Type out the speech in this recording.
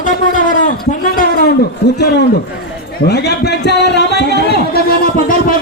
13వ round, 12వ round, వచ్చే round. వేగం పెంచాలి రామయ్య గారు. పగ్గాలు.